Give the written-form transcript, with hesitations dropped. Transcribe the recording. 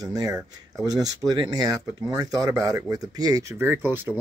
In there. I was going to split it in half, but the more I thought about it, with the pH very close to